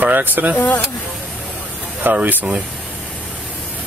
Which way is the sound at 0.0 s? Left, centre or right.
Right.